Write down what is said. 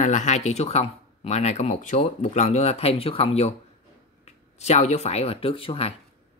Này là hai chữ số 0 mà này có một số, buộc lòng chúng ta thêm số 0 vô sau dấu phẩy và trước số 2.